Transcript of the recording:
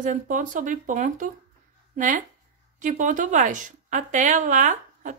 Fazendo ponto sobre ponto, né? De ponto baixo, até lá,